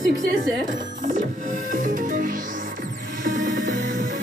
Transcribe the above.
Succes, hè?